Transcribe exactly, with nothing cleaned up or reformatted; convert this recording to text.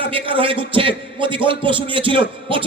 বেকার হয়ে ঘুরছে। মোদি গল্প শুনিয়েছিল।